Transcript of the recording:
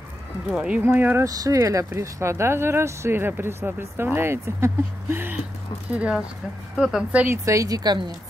Да, и моя Рошеля пришла. Даже Рошеля пришла, представляете? Кучеряшка. Что там, царица, иди ко мне.